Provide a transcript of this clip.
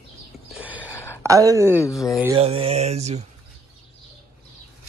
Ai, velho, Anésio.